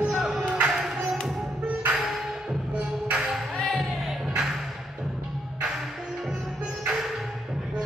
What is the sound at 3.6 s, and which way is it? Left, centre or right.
Music, centre.